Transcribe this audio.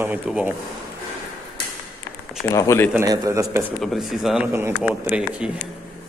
Muito bom. Continuar a roleta, né, atrás das peças que eu tô precisando, que eu não encontrei aqui.